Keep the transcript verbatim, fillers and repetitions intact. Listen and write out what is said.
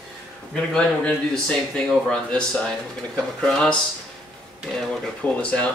We're gonna go ahead and we're gonna do the same thing over on this side. We're gonna come across and we're gonna pull this out.